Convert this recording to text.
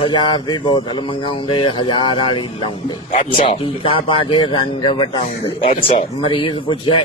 1000 دی بوتل منگاؤندے، 1000 والی لاؤندے۔ اچھا۔ ٹیکا پا کے رنگ وٹاؤندے۔ اچھا۔ مریض پچھیا۔